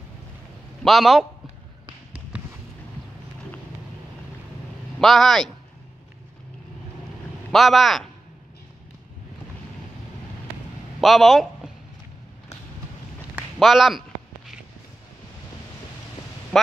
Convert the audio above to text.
31, 32, 33, 34, 35.